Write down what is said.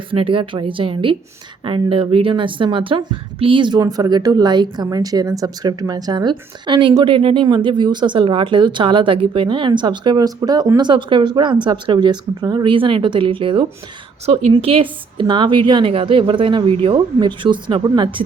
డెఫినెట్గా ట్రై చేయండి. And video నచ్చితే మాత్రం please don't forget to like, comment, share and subscribe to my channel. And ఇంకోటి ఏంటంటే ఈ మధ్య వ్యూస్ అసలు రావట్లేదు, చాలా తగ్గిపోయినాయి. అండ్ సబ్స్క్రైబర్స్ కూడా, ఉన్న సబ్స్క్రైబర్స్ కూడా అన్సబ్స్క్రైబ్ చేసుకుంటున్నారు. రీజన్ ఏంటో తెలియట్లేదు. So in case నా వీడియో అనే కాదు, ఎవరిదైనా వీడియో మీరు చూస్తున్నప్పుడు నచ్చి